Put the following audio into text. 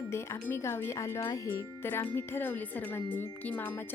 आम्ही गावी आलो आहे, तर आम्ही ठरवले सर्वांनी की मामाच्या.